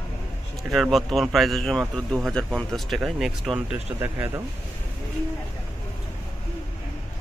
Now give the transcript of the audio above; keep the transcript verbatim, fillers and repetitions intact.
এটার বর্তমান প্রাইস আসবে মাত্র দু হাজার পঞ্চাশ টাকায়। নেক্সট ওয়ান ড্রেসটা দেখায় দাও।